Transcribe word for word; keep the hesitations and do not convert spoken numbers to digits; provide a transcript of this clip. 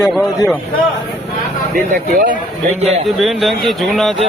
ભાવ થયો? બિન ટકી હોય. બેન ડંકી, બેન ડંકી જૂના છે.